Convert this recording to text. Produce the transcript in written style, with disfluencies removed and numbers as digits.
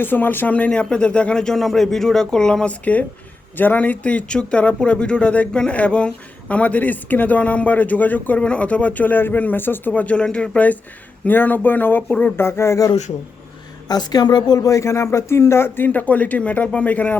কিছু মাল সামনে নিয়ে আপনাদের দেখানোর জন্য আমরা এই ভিডিওটা করলাম আজকে। যারা নিতে ইচ্ছুক তারা পুরো ভিডিওটা দেখবেন এবং আমাদের স্ক্রিনে দেওয়া নাম্বারে যোগাযোগ করবেন অথবা চলে আসবেন messrs Tofazzal enterprise, 99 Nawabpur road, Dhaka 1100। আজকে আমরা বলবো এখানে আমরা তিনটা quality metal pump এখানে।